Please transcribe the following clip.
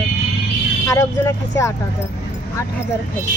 আর একজনে খাইছে 8,000, 8,000 খাইছে।